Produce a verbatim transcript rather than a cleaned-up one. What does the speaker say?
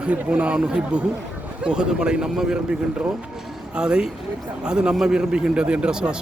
ஹிப்புனா நுஹிப்புஹு, Uhud மலை நம்ம விரும்புகின்றோம், அதை அது நம்ம விரும்புகின்றது என்று.